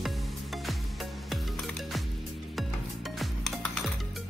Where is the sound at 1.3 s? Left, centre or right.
Centre.